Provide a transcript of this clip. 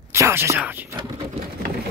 Ciao, ciao, ciao.